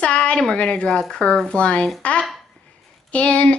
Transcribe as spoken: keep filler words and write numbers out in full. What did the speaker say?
Side, and we're gonna draw a curved line up, in,